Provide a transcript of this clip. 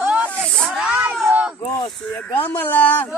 ग से गमला।